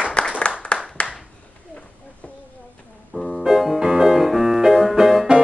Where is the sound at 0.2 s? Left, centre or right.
Left.